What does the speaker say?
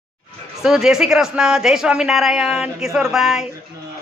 શું જય શ્રી કૃષ્ણ, જય સ્વામિનારાયણ કિશોરભાઈ.